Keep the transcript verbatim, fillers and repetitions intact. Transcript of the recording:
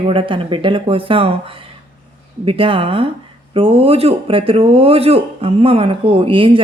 కూడా తన బిడ్డల కోసం, బిడ్డ రోజు ప్రతిరోజు అమ్మ మనకు ఏం.